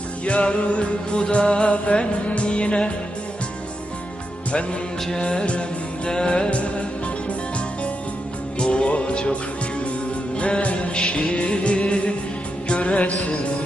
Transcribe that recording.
Yar uykuda, ben yine penceremde doğacak güneşi göresim.